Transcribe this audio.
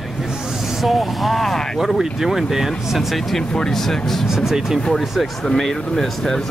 It's so hot. What are we doing, Dan? Since 1846. Since 1846, the Maid of the Mist has